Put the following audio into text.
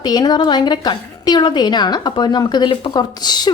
തേനെന്ന് പറഞ്ഞാൽ ഭയങ്കര കട്ടിയുള്ള തേനാണ്. അപ്പോൾ നമുക്കിതിലിപ്പോൾ കുറച്ച്